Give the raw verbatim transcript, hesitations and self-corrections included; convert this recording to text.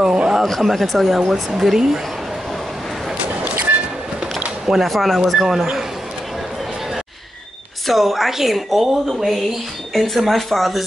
I'll come back and tell y'all what's goody when I find out what's going on. So I came all the way into my father's.